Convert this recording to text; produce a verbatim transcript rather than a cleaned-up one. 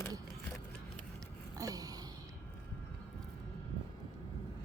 Ay.